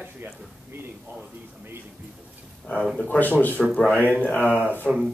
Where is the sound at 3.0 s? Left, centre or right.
Left.